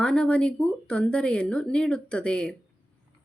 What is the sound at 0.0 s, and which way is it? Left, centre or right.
A woman's voice, centre.